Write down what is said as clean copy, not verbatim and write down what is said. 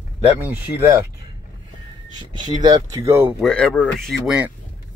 That means she left. She left to go wherever she went.